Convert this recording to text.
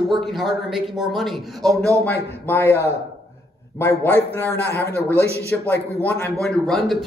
Working harder and making more money. Oh no, my wife and I are not having a relationship like we want. I'm going to run to